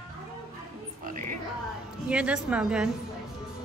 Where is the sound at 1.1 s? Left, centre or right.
Right.